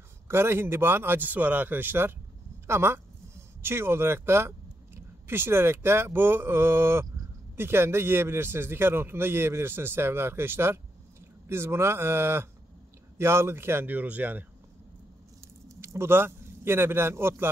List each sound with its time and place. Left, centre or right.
0.3 s a man's voice: right
15.7 s a man's voice: right